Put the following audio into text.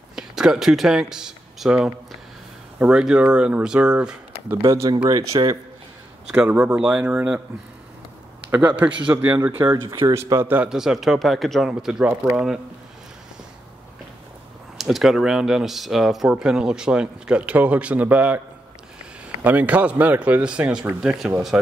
It's got two tanks, so a regular and a reserve. The bed's in great shape. It's got a rubber liner in it. I've got pictures of the undercarriage if you're curious about that. It does have tow package on it with the dropper on it. It's got a round and a 4-pin, it looks like. It's got tow hooks in the back. I mean, cosmetically, this thing is ridiculous.